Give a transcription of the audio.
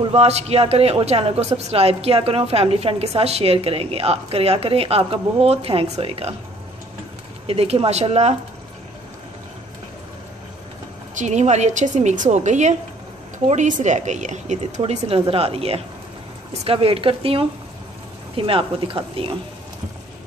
Watch किया करें और चैनल को सब्सक्राइब किया करें और फैमिली फ्रेंड के साथ शेयर करेंगे करें, आपका बहुत thanks होएगा। ये देखिए माशाल्लाह चीनी हमारी अच्छे से मिक्स हो गई है, थोड़ी सी रह गई है, ये थोड़ी सी नज़र आ रही है। इसका वेट करती हूँ, फिर मैं आपको दिखाती हूँ।